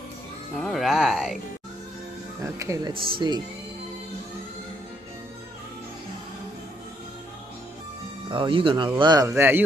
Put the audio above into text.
All right. Okay, let's see. Oh, you're going to love that.